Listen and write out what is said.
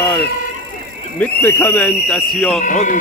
Mitbekommen, dass hier